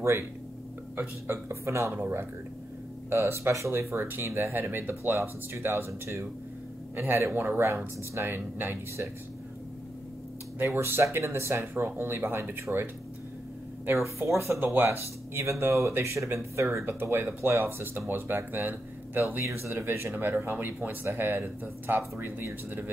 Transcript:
Great, a phenomenal record, especially for a team that hadn't made the playoffs since 2002 and hadn't won a round since 1996. They were second in the Central, only behind Detroit. They were fourth in the West, even though they should have been third, but the way the playoff system was back then, the leaders of the division, no matter how many points they had, the top three leaders of the division.